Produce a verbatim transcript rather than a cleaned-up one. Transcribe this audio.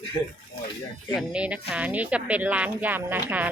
ส่วนนี้นะคะ นี่ก็เป็นร้านยำนะคะ